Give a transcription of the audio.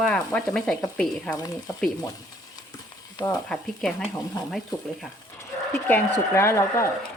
ว่าจะไม่ใส่กะปิค่ะวันนี้กะปิหมด ก็ผัดพริกแกงให้หอมๆให้สุกเลยค่ะ พริกแกงสุกแล้วเราก็